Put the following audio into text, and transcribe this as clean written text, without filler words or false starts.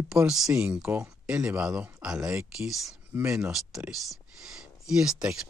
Por 5 elevado a la x menos 3. Y esta